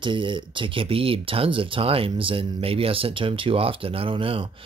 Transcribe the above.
to Khabib tons of times, and maybe I sent to him too often. I don't know.